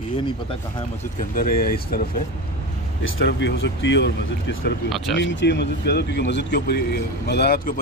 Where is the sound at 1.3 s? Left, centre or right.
Left.